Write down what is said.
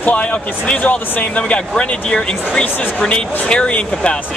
Okay, so these are all the same. Then we got Grenadier, increases grenade carrying capacity.